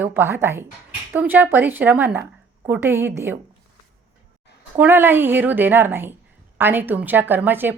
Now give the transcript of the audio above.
पाहत आहे. तुमच्या परिश्रमांना कुठेही देव कोणालाही हेरू देणार नाही आणि तुमच्या कर्माचे.